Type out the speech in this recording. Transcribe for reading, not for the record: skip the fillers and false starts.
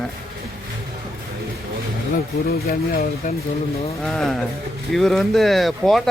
குருசாமி அவர் தான் சொல்லணும். இவர் வந்து போண்டா.